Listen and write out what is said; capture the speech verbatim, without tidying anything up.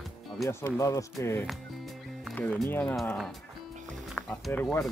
Había soldados que, que venían a, a hacer guardia.